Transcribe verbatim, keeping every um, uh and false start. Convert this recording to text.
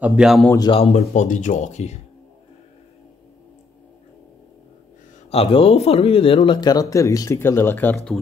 Abbiamo già un bel po' di giochi. Ah, volevo farvi vedere una caratteristica della cartuccia.